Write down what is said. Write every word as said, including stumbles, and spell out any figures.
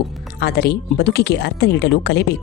ಆದರೆ ಬದುಕಿಗೆ ಅರ್ಥ ನೀಡಲು ಕಲೆ ಬೇಕು.